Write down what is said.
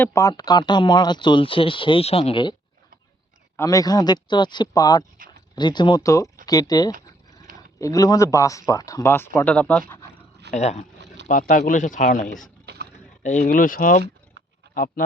পাট কাটা মারা চলছে, সেই সঙ্গে আমি এখানে দেখতে পাচ্ছি পাট রীতিমতো কেটে, এগুলোর মধ্যে বাঁশ পাট, বাঁশ পাটের আপনার এই দেখেন পাতাগুলো সব ছাড়ানো গেছে, এইগুলো সব আপনার।